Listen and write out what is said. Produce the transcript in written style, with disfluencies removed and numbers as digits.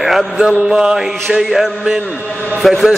عبد الله شيئا منه.